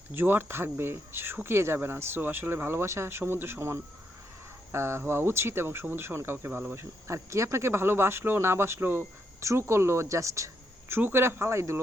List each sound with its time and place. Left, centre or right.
0.1 s speech: right